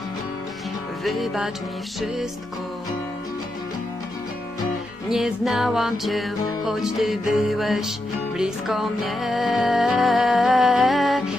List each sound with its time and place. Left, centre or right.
1.0 s music: centre
5.0 s music: centre